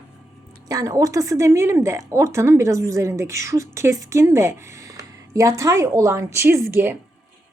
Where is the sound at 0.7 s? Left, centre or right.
Right.